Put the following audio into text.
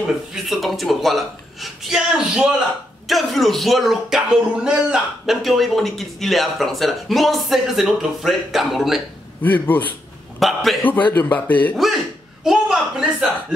Me fustre comme tu me vois là. Tu as un joueur là. Tu as vu le joueur, le Camerounais là. Même quand ils vont dire qu'il est en français là. Nous on sait que c'est notre frère camerounais. Oui, boss. Mbappé. Vous parlez de Mbappé? Oui. Où on va appeler ça?